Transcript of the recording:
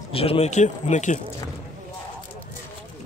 22 12.